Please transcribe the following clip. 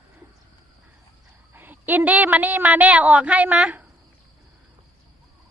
อินดี้มานี่มาแม่เอาออกให้มา